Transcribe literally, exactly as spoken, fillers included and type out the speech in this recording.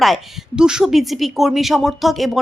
প্রায় দুশো বিজেপি কর্মী সমর্থক এবং।